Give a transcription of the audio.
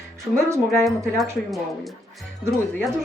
Що ми розмовляємо телячою мовою. Друзі, я дуже